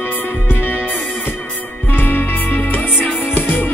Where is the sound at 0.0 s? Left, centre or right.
Left.